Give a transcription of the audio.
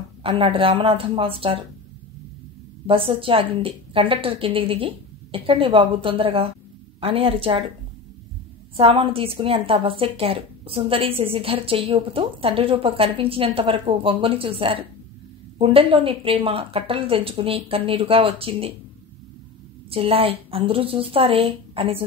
అన్నాడు రామనాథం మాస్టారు. బస్సు వచ్చి ఆగింది. కండక్టర్ కిందికి దిగి, ఎక్కండి బాబు తొందరగా అని అరిచాడు. సామాను తీసుకుని అంతా బస్సు ఎక్కారు. సుందరి శశిధర్ చెయ్యి ఊపుతూ తండ్రి రూపం కనిపించినంత వరకు వంగుని చూశారు. గుండెల్లోని ప్రేమ కట్టలు తెంచుకుని కన్నీరుగా వచ్చింది. చెల్లాయ్, అందరూ చూస్తారే అని.